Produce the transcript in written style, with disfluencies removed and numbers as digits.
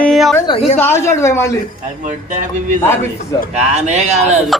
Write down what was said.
నువ్వు తాగుచాడు భయ్ మళ్ళీ. అది మొట్ట happy pizza. Happy pizza. కానే కాదు అది.